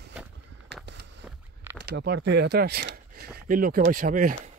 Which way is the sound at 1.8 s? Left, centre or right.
Right.